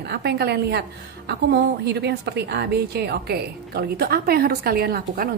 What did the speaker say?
Apa yang kalian lihat? Aku mau hidup yang seperti A, B, C. Oke, kalau gitu apa yang harus kalian lakukan?